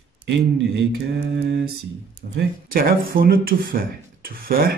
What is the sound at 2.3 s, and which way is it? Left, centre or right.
Speech, right.